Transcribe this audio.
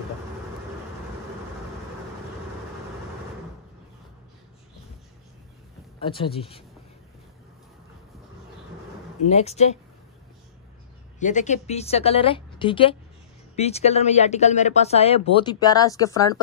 अच्छा जी, नेक्स्ट है, ये देखिए पीच सा कलर है, ठीक है, पीच कलर में ये आर्टिकल मेरे पास आया है, बहुत ही प्यारा। इसके फ्रंट पर।